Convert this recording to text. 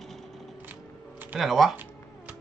ไปไหนแล้ววะ